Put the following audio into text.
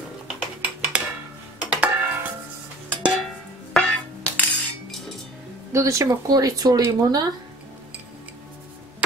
Dodat ćemo koricu limuna.